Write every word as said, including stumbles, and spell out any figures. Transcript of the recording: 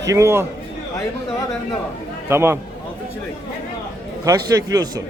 Kim o? Dayımın da var, benim de var. Tamam. Altın çilek. Kaç lira kilosu?